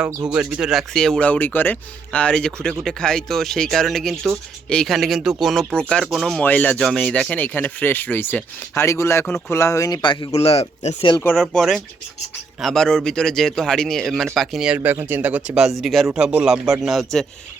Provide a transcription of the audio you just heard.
ঘুঘুর ভিতরে রাখছি, এ উড়াউড়ি করে আর এই যে খুঁটে খুঁটে খাই, তো সেই কারণে কিন্তু এইখানে কিন্তু কোনো প্রকার কোনো ময়লা জমেনি। দেখেন এখানে ফ্রেশ রয়েছে। হাঁড়িগুলো এখনও খোলা হয়নি, পাখিগুলা সেল করার পরে আবার ওর ভিতরে যেহেতু হাঁড়ি নিয়ে মানে পাখি নিয়ে আসবে, এখন চিন্তা করছি বাজরিগার উঠাবো, লাভবার্ড না হচ্ছে।